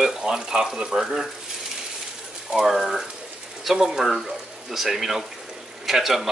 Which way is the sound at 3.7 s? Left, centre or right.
Centre.